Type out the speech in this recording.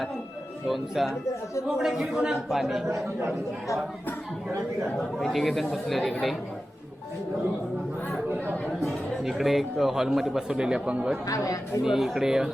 लोणचा, पाणी. हे तिघेजण बसले इकडे. इकडे एक हॉलमध्ये बसवलेली आहे पंगत आणि इकडे.